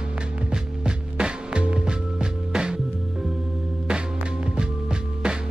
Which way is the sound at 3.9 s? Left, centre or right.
Right.